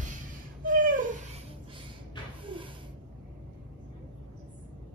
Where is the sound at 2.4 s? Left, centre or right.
Centre.